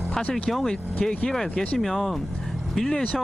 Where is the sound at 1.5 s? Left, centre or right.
Left.